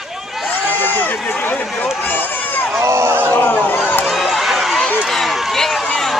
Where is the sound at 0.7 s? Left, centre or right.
Left.